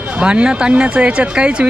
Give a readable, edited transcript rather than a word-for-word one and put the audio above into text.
भांडणं ताणण्याचं याच्यात काहीच.